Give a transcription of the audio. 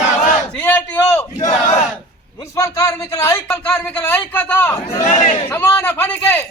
CITU municipal కార్మికుల ఐక్యత, సమాన పనికి.